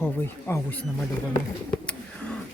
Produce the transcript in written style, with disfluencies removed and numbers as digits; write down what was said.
А ось намальовано.